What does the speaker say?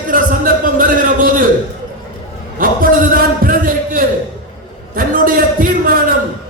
சந்தர்ப்பம் வருகிற போது அப்பொழுதுதான் பிரஜைக்கு தன்னுடைய தீர்மானம்.